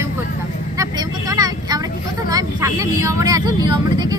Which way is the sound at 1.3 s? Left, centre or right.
Centre.